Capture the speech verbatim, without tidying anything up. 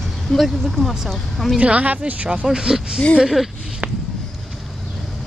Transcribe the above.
Look, look at myself. I mean, Can I have this tripod?